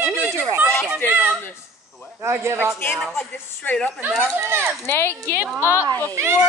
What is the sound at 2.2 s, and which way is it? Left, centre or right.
Speech, right.